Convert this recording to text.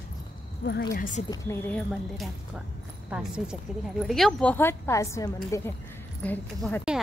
वहाँ यहाँ से दिख नहीं रहे मंदिर, आपको पास में चल के दिखानी पड़ेगी। वो बहुत पास में मंदिर है घर के, बहुत।